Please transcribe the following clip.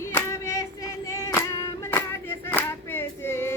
આવે છે ને રામ આદેશ આપે છે.